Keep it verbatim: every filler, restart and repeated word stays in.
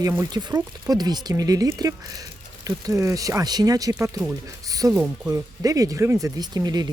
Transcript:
Є мультифрукт по двісті мілілітрів. Тут, е, щ- а, щенячий патруль з соломкою дев'ять гривень за двісті мілілітрів.